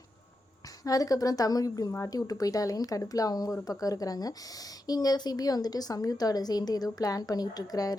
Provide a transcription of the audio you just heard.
அதுக்கப்புறம் தமிழ் இப்படி மாட்டி விட்டு போயிட்டாலேன்னு கடுப்பில் அவங்க ஒரு பக்கம் இருக்கிறாங்க. இங்கே சிபி வந்துட்டு சம்யுக்தாவோட சேர்ந்து ஏதோ பிளான் பண்ணிகிட்டு இருக்கிறாரு.